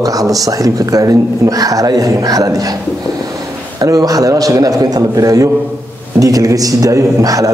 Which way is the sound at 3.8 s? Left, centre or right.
Right.